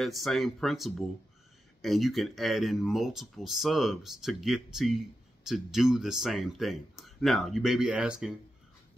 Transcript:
That same principle, and you can add in multiple subs to get to do the same thing. Now, you may be asking,